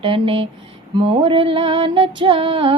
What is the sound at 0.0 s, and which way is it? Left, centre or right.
Music, right.